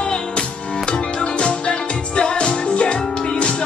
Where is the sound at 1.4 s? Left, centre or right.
Left.